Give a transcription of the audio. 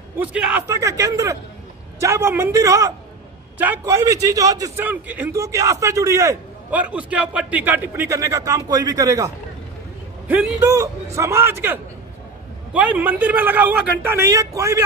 उसकी आस्था का केंद्र, चाहे वो मंदिर हो, चाहे कोई भी चीज हो जिससे उनकी हिंदुओं की आस्था जुड़ी है, और उसके ऊपर टीका टिप्पणी करने का काम कोई भी करेगा। हिंदू समाज के कोई मंदिर में लगा हुआ घंटा नहीं है, कोई भी।